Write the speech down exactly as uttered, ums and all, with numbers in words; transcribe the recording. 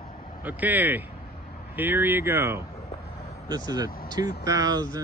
Okay, here you go. This is a two thousand.